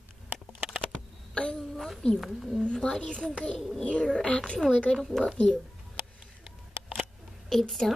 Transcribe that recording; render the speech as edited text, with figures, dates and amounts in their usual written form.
I love you. Why do you think you're acting like I don't love you? It's down.